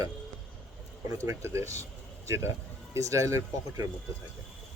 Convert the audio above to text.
অন্যতম একটা দেশ যেটা ইসরায়েলের পকেটের মধ্যে থাকে।